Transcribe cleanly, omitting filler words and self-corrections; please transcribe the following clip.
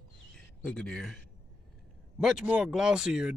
Look at there. Much more glossier.